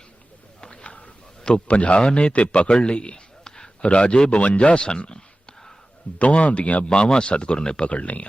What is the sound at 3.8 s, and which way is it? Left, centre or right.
Speech, left.